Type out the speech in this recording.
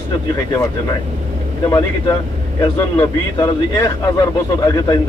তুই খাইতে পারতে নায়। ইটা মানে কিতা? একজন নবী, তারা যদি 1000 বছর আগে তাইন।